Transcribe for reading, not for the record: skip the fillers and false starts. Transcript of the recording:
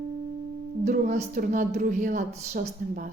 Друга струна, другий лад з шостим.